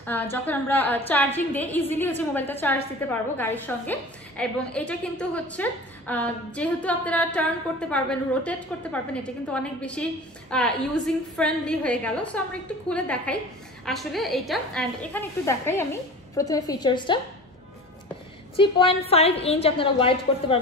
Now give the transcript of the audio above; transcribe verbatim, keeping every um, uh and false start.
যখন আমরা চার্জিং দিই, ইজিলি হচ্ছে মোবাইলটা চার্জ দিতে পারবো গাড়ির সঙ্গে। এবং এটা কিন্তু হচ্ছে যেহেতু আপনারা টার্ন করতে পারবেন, রোটেট করতে পারবেন, এটা কিন্তু অনেক বেশি ইউজিং ফ্রেন্ডলি হয়ে গেল। সো আমরা একটু খুলে দেখাই আসলে এইটা। অ্যান্ড এখানে একটু দেখাই আমি প্রথমে ফিচার্সটা। Three point five inch আপনারা ওয়াইড করতে পারবেন।